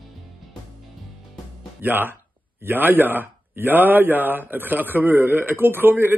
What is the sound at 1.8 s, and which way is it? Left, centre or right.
A man's voice, right.